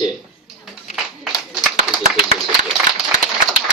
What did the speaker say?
谢谢谢谢谢谢。